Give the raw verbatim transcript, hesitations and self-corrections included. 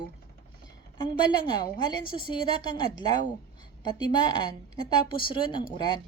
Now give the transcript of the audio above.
Ang balangaw halin sa sirak kang adlaw, patimaan nga tapos run ang uran.